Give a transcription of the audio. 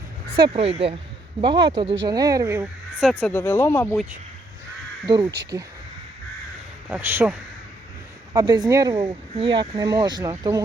Все пройде. Багато дуже нервів. Все це довело, мабуть, до ручки. Так що, а без нервів ніяк не можна, тому.